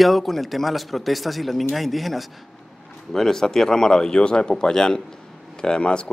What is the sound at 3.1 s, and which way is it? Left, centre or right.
Speech, centre.